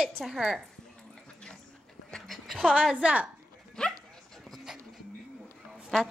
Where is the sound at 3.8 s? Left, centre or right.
Centre.